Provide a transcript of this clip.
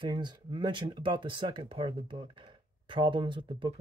Things mentioned about the second part of the book, problems with the Book